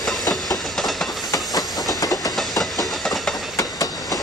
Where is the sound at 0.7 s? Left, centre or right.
Centre.